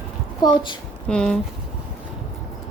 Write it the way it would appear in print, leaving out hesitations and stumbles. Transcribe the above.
Pouch.